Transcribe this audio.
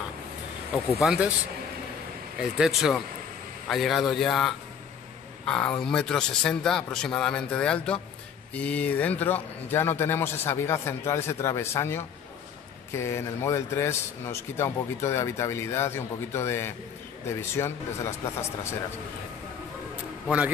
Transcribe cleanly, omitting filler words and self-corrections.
Ocupantes. El techo ha llegado ya a 1,60 m aproximadamente de alto y dentro ya no tenemos esa viga central, ese travesaño que en el Model 3 nos quita un poquito de habitabilidad y un poquito de visión desde las plazas traseras. Bueno, aquí